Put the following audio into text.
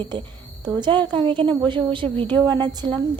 তো যাই হোক, আমি এখানে বসে বসে ভিডিও বানাচ্ছিলাম।